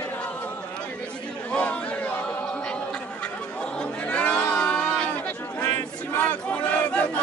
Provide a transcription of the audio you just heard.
Même si Macron le veut.